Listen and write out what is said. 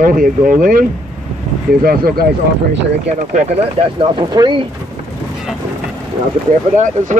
Here, go away. There's also guys offering sugar cane and coconut. That's not for free. You have to pay for that as well.